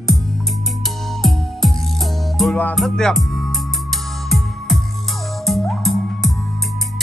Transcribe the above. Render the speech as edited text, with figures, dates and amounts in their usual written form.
Đôi loa rất đẹp.